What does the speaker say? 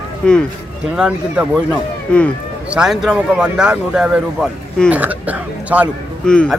తినడానికి ఇంత భోజనం, సాయంత్రం ఒక 100-150 రూపాయలు చాలు.